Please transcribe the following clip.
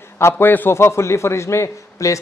आपको ये sofa fully furnished में प्लेस।